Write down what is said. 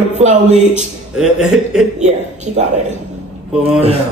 The floor, bitch. Yeah, keep all that. Put on down.